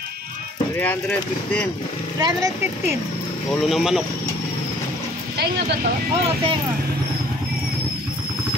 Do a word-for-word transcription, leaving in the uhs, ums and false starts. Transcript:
three hundred fifteen. three hundred fifteen. Ulo ng manok. Tenga ba to? Oo, tenga.